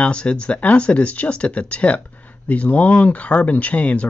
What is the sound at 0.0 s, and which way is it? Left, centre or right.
Speech, centre.